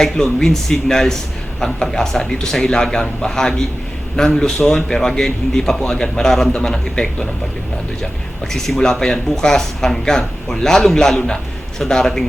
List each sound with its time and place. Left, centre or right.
0.0 s speech: centre
8.5 s speech: centre